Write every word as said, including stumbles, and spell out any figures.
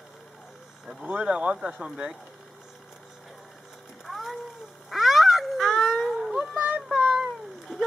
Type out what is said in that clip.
Der Brüder räumt das schon weg. Oh mein Bein.